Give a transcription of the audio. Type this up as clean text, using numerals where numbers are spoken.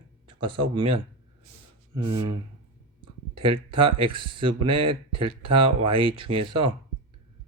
잠깐 써보면 델타 x분의 델타 y 중에서.